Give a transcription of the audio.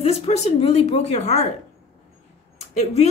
This person really broke your heart. It really